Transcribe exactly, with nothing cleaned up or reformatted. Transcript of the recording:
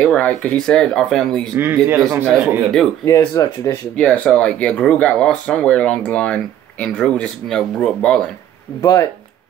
They were hyped because he said our families did this. Mm, yeah, that's what I'm saying, You know, that's what we do. Yeah, this is our tradition. Yeah, so like, yeah, Gru got lost somewhere along the line, and Drew just, you know, grew up balling. But.